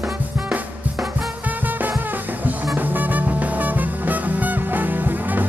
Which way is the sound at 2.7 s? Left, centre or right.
Right.